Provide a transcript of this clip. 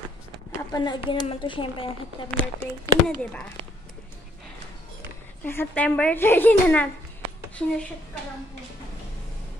Napanood nyo naman to syempre ng September 30 na, diba? Na September 30 na natin. Sinushoot ko lang po.